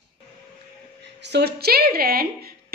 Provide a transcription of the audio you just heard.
So children,